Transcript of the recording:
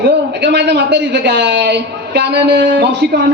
अगं माझ्या म्हातारीचं काय कानानं. मावशी कान.